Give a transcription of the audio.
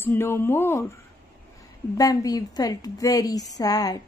No more. Bambi felt very sad.